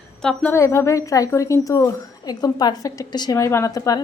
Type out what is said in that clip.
তো আপনারা এভাবে ট্রাই করে কিন্তু একদম পারফেক্ট একটা সেমাই বানাতে পারেন।